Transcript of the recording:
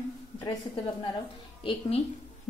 Dress इथे बघणार आहोत. एक मी.